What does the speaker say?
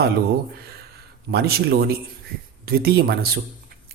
మనిషిలోని ద్వితీయ మనసు.